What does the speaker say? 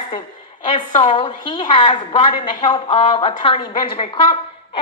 And so he has brought in the help of attorney Benjamin Crump.